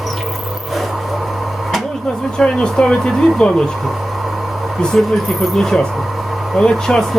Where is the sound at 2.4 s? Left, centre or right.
Centre.